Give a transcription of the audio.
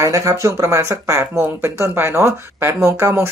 นะครับช่วงประมาณสัก8โมงเป็นต้นไปเนาะ8โมง9โมง